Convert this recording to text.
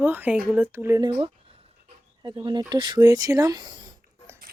এইগুলো তুলে নেব। এতক্ষণ একটু শুয়েছিলাম।